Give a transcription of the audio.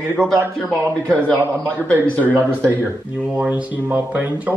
You need to go back to your mom because I'm not your babysitter. You're not going to stay here. You want to see my pencil?